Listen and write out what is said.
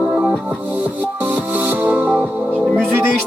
Şimdi müziği.